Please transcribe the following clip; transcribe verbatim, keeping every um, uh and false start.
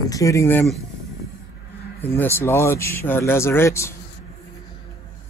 Including them in this large uh, lazarette.